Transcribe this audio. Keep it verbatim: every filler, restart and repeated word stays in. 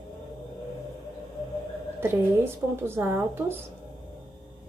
Três pontos altos.